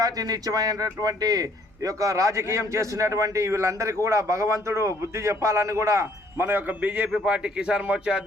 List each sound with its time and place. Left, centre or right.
0.0 s speech: right; by 8.2 s centre